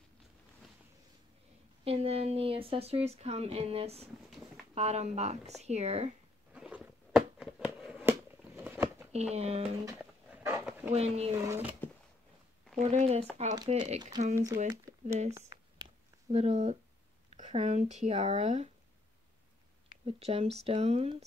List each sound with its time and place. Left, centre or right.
1.9 s speech: right
4.3 s a sound: centre
4.7 s speech: right
6.5 s a sound: centre
9.1 s speech: right
9.9 s dog: centre
11.0 s speech: right
11.4 s speech: centre
12.9 s speech: right
14.3 s speech: centre
14.7 s a sound: centre
16.3 s speech: right
20.1 s speech: right